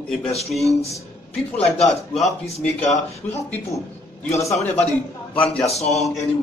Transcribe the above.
Abel Strings, people like that. We have Peacemaker, we have people. You understand? Whenever they ban their song anywhere.